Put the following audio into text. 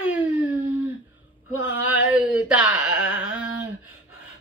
Khởi tạ.